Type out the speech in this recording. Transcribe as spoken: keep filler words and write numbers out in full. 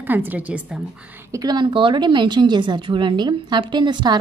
Consider చేస్తాము. ఇక్కడ మనకు ఆల్రెడీ మెన్షన్ చేశారు చూడండి, obtain the star.